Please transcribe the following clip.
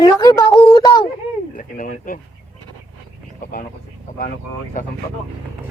Laki ba utaw? Laki naman ito. Paano ko isasampa to?